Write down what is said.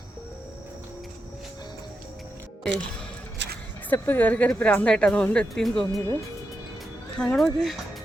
Step കയറി കയറി ഭ്രാന്തായിട്ടാണ് അതുകൊണ്ട് എത്തിയെന്ന് തോന്നിയത്. അങ്ങോട്ട് നോക്കി.